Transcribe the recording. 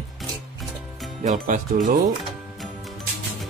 Dilepas dulu.